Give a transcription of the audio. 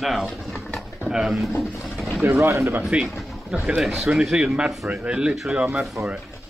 Now, they're right under my feet. Look at this. When they see you mad for it, they literally are mad for it.